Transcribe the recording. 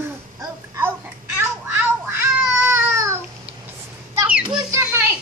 Ow, ow, ow, ow, ow! Stop pushing me!